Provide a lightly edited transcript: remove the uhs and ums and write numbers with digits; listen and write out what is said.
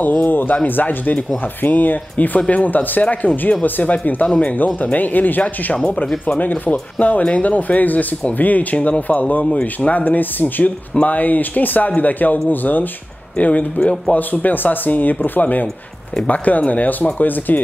Falou da amizade dele com o Rafinha e foi perguntado: será que um dia você vai pintar no Mengão também? Ele já te chamou para vir pro Flamengo? Ele falou: não, ele ainda não fez esse convite, ainda não falamos nada nesse sentido, mas quem sabe daqui a alguns anos eu posso pensar assim em ir pro Flamengo. É bacana, né? Essa é uma coisa que